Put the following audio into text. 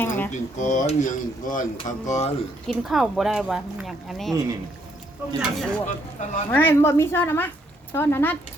กินก้อนยังกินก้อนข้าวก้อน กินข้าวบ่ได้วะมันอย่างอันนี้ นี่นี่ ไม่บ่มีซ้อนเอามาซ้อนนะนัด